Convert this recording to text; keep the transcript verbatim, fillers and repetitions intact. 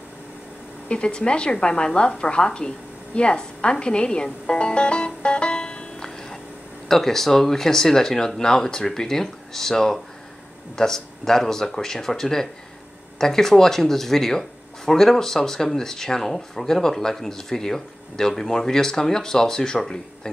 If it's measured by my love for hockey, yes, I'm Canadian. Okay, so we can see that, you know, now it's repeating. So that's that was the question for today. Thank you for watching this video. Forget about subscribing this channel, forget about liking this video. There will be more videos coming up, so I'll see you shortly. Thank you.